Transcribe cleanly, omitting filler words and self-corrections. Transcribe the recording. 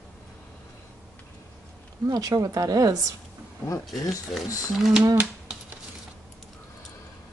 I'm not sure what that is. What is this? I don't know.